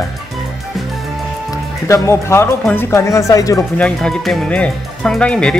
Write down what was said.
일단 뭐 바로 번식 가능한 사이즈로 분양이 가기 때문에 상당히